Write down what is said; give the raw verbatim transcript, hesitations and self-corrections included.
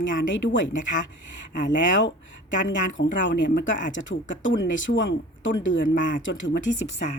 งานได้ด้วยนะคะ แล้วการงานของเราเนี่ยมันก็อาจจะถูกกระตุ้นในช่วงต้นเดือนมาจนถึงวันที่ สิบสาม